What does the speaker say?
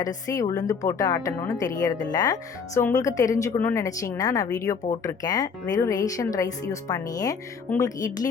அரிசி உளுந்து போட்டு ஆட்டணும்னு தெரியறதில்ல. ஸோ உங்களுக்கு தெரிஞ்சுக்கணும்னு நினச்சிங்கன்னா நான் வீடியோ போட்டிருக்கேன். வெறும் ration rice use பண்ணியே உங்களுக்கு இட்லி.